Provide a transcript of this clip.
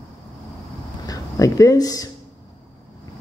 Like this.